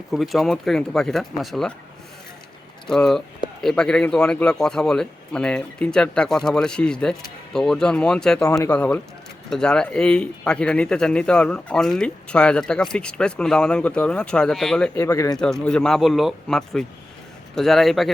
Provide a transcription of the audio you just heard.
খুবই চমৎকার কিন্তু পাখিটা মাশাআল্লাহ। তো এই পাখিটা কিন্তু অনেকগুলো কথা বলে, মানে 3-4টা কথা বলে, শীষ দেয়। তো ওর যখন মন চায় তখনই কথা বলে। তো যারা এই পাখিটা নিতে চান নিতে পারবেন, অনলি 6000 টাকা ফিক্সড প্রাইস, কোনো দামাদামি করতে পারবেন না। 6000 টাকা হলে এই পাখিটা নিতে পারবেন। ওই যে মা বললো মাত্রই। তো যারা এই পাখি